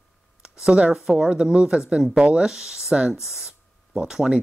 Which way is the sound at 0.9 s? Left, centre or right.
Centre.